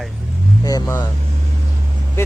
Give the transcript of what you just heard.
เท่มาก